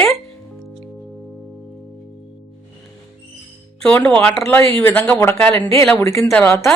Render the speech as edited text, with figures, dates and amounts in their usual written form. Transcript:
చూడండి, వాటర్లో ఈ విధంగా ఉడకాలండి. ఇలా ఉడికిన తర్వాత